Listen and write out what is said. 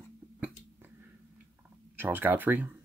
Charles Godfrey.